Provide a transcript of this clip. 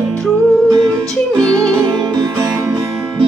Dentro de mim.